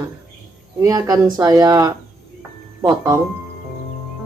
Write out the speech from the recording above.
Ini akan saya potong.